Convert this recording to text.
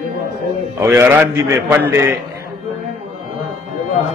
او یاران دي محفل دی.